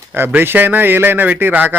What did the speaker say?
Brush అయినా ఏలైనా పెట్టి రాక.